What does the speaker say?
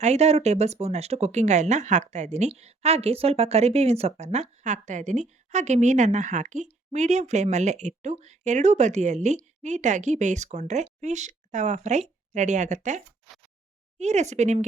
5-6 table ಸ್ಪೂನಷ್ಟು cooking ಆಯಿಲ್ನ ಹಾಕ್ತಾ ಇದ್ದೀನಿ. ಹಾಗೆ ಸ್ವಲ್ಪ ಕರಿಬೇವಿನ ಸೊಪ್ಪನ್ನು ಹಾಕ್ತಾ ಇದ್ದೀನಿ. ಹಾಗೆ ಮೀನನ್ನು ಹಾಕಿ ಮೀಡಿಯಂ ಫ್ಲೇಮಲ್ಲೇ ಇಟ್ಟು ಎರಡೂ ಬದಿಯಲ್ಲಿ ನೀಟಾಗಿ ಬೇಯಿಸ್ಕೊಂಡ್ರೆ ಫಿಶ್ ತವಾ ಫ್ರೈ ರೆಡಿ ಆಗುತ್ತೆ. ಈ ರೆಸಿಪಿ ನಿಮಗೆ